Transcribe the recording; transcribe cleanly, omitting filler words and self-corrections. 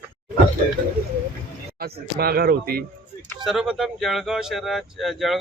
आज माघार होती. सर्वप्रथम जळगाव शहरात.